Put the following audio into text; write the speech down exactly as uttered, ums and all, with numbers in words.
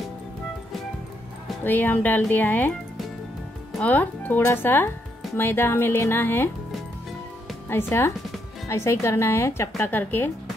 तो ये हम डाल दिया है। और थोड़ा सा मैदा हमें लेना है, ऐसा ऐसा ही करना है चपटा करके।